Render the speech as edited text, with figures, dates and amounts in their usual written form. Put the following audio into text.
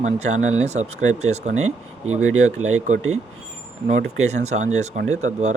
మన ఛానల్ని సబ్స్క్రైబ్ చేసుకొని ఈ వీడియోకి లైక్ కొట్టి నోటిఫికేషన్స్ ఆన్ చేసుకోండి. తద్వారా.